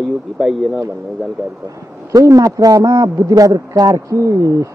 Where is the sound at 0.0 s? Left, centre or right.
Centre.